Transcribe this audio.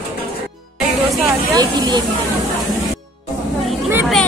डोसा आ गया। एक ही लिए।